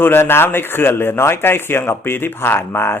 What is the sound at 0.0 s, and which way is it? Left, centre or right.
Speech, left.